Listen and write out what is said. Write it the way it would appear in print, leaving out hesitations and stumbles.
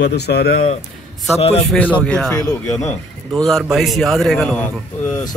तो सारा सब कुछ फेल हो गया। फेल हो गया ना। 2022 याद रहेगा लोगों को।